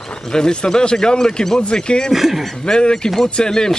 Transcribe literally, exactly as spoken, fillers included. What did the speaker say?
ומסתבר שגם לקיבוץ זיקים ולקיבוץ צאלים.